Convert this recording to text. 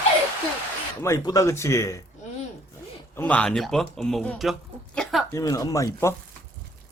엄마 이쁘다, 그치? 응. 엄마 안 예뻐? 엄마 웃겨? 웃겨. 지민 엄마 이뻐?